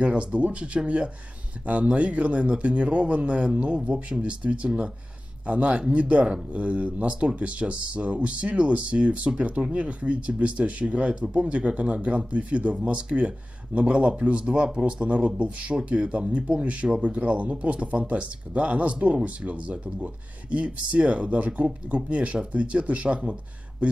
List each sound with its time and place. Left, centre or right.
0.0 s speech: right